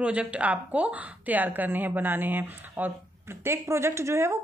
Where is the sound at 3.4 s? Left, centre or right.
Right.